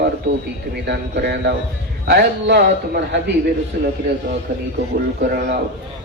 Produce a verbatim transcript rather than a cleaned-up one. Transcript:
তৌফিক তুমি দান করে দাও। আয় আল্লাহ, তোমার হাবিবের রাসূলকে খানি কবুল করে নাও।